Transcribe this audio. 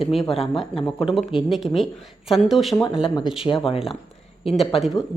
எதுவுமே வராமல் நம்ம குடும்பம் என்றைக்குமே சந்தோஷமாக நல்ல மகிழ்ச்சியாக வாழலாம். இந்த பதிவு.